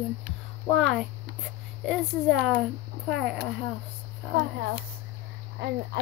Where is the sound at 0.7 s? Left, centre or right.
Centre.